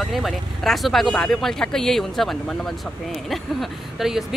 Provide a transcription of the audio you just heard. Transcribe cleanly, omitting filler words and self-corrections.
अघि नै भने रासोपाको भए मैले ठ्याक्कै यही हुन्छ भनेर भन्न सक्थेँ होइन, तर यो।